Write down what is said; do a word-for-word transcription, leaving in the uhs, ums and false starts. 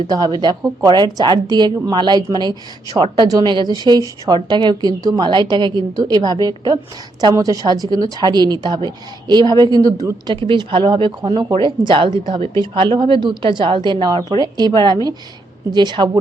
দিতে হবে। দেখো, কড়াইয়ের চারদিকে মালাই মানে সরটা জমে গেছে, সেই সরটাকেও কিন্তু মালাইটাকে কিন্তু এভাবে একটা চামচের সাহায্যে কিন্তু ছাড়িয়ে নিতে হবে। এইভাবে কিন্তু দুধটাকে বেশ ভালোভাবে ঘন করে জাল দিতে হবে। বেশ ভালোভাবে দুধটা জাল দিয়ে নেওয়ার পরে এবার আমি যে সাবু।